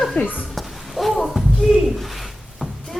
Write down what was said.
Chris? Oh, ki?